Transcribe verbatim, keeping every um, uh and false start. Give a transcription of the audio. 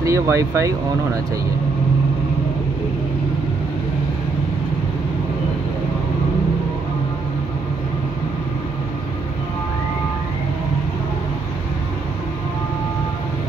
लिए wifi on होना चाहिए।